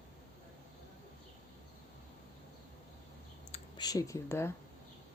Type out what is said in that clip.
Bu şekilde.